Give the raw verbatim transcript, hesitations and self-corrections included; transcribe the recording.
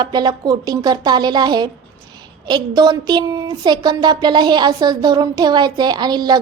आपल्याला कोटिंग करता आलेलं आहे. एक दोन तीन सेकंद आपल्याला हे असंच धरून ठेवायचं आहे आणि लग.